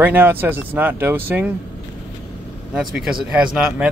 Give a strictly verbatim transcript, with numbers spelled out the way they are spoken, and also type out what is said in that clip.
Right now it says it's not dosing. That's because it has not met